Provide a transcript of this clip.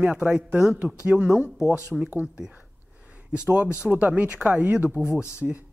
Me atrai tanto que eu não posso me conter. Estou absolutamente caído por você.